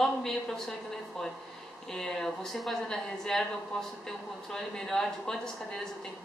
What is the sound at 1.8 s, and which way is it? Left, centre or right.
A woman's voice, centre.